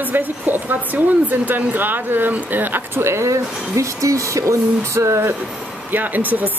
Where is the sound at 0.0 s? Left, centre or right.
Right.